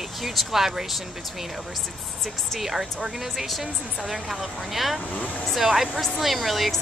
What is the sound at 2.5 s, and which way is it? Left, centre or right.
Speech, centre.